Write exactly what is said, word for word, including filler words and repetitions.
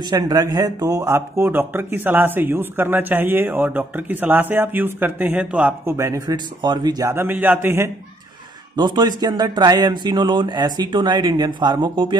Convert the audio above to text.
Drug है तो आपको डॉक्टर की सलाह से यूज़ करना चाहिए और डॉक्टर की सलाह से आप यूज़ करते हैं तो आपको बेनिफिट्स और भी ज़्यादा मिल जाते हैं। दोस्तों इसके अंदर ट्राईएमसिनोलोन acetonide Indian pharmacopoeia.